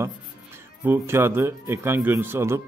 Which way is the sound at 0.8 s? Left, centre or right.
Centre.